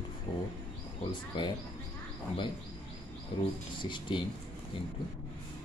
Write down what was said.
4 whole square by root 16 into.